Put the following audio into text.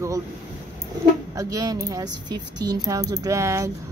Again, it has 15 pounds of drag.